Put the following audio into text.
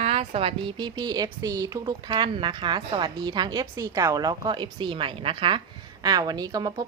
สวัสดีพี่พี่ FC ทุกๆท่านนะคะ สวัสดีทั้ง FC เก่าแล้วก็ FC ใหม่นะคะวันนี้ก็มาพบ